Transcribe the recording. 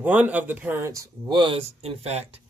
One of the parents was, in fact,